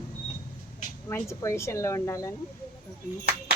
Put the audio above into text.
మంచి పొజిషన్లో ఉండాలని.